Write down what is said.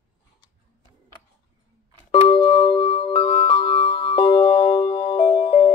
(no speech)